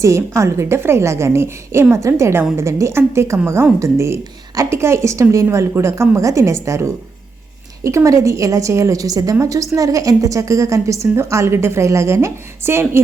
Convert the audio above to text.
Same ఆలుగడ్డ fry లాగానే ఏమాత్రం తేడా ఉండదండి, అంతే కమ్మగా ఉంటుంది. అరటికాయ ఇష్టం లేని వాళ్ళు కూడా కమ్మగా తినేస్తారు. ఇక మరి అది ఎలా చేయాలో చూసేద్దామా. చూస్తున్నారుగా ఎంత చక్కగా కనిపిస్తుందో ఆలుగడ్డ ఫ్రై లాగానే సేమ్.